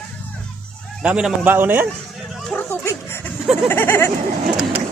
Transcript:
Dami namang bao na yan. Puro tubig.